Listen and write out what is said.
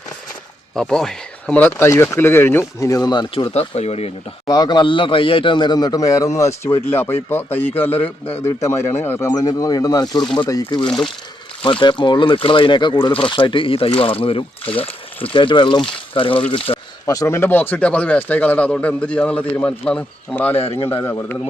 അപ്പോൾ നമ്മുടെ തൈ വെക്കൽ കഴിഞ്ഞു. ഇനി ഒന്ന് നനച്ചു കൊടുത്താൽ പരിപാടി കഴിഞ്ഞു കേട്ടോ. അപ്പോൾ അതൊക്കെ നല്ല ഡ്രൈ ആയിട്ടാണ് നിന്നിട്ടും വേറെ ഒന്നും നശിച്ചു പോയിട്ടില്ല. അപ്പോൾ ഇപ്പോൾ തൈക്ക് നല്ലൊരു ഇത് കിട്ടിയ മാതിരിയാണ്. അപ്പോൾ നമ്മളിനി വീണ്ടും നനച്ചു കൊടുക്കുമ്പോൾ തൈക്ക് വീണ്ടും മറ്റേ മുകളിൽ നിൽക്കുന്ന തൈനേക്കാൾ കൂടുതൽ ഫ്രഷായിട്ട് ഈ തൈ വളർന്നു വരും. അതൊക്കെ കൃത്യമായിട്ട് വെള്ളം കാര്യങ്ങളൊക്കെ കിട്ടുക. മഷ്റൂമിന്റെ ബോക്സ് കിട്ടിയപ്പോൾ അത് വേസ്റ്റായി കളയണ്ട. അതുകൊണ്ട് എന്ത് ചെയ്യാന്നുള്ള തീരുമാനത്തിലാണ് നമ്മുടെ ആ ലെയറിങ് ഉണ്ടായത്. അതുപോലെ തന്നെ.